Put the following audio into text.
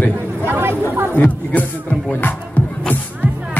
Играть на тромбоне.